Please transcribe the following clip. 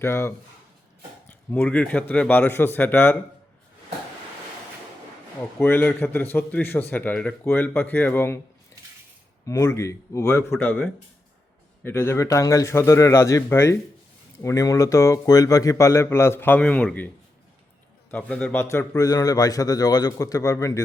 এটা মুরগির ক্ষেত্রে 1200 সেটার ও কোয়েলের ক্ষেত্রে 3600 সেটার। এটা কোয়েল পাখি এবং মুরগি উভয় ফুটাবে। এটা যাবে টাঙ্গাইল সদরের রাজীব ভাই। উনি মূলত কোয়েল পাখি পালে প্লাস ফার্মি মুরগি। তো আপনাদের বাচ্চার প্রয়োজন হলে ভাইয়ের সাথে যোগাযোগ করতে পারবেন।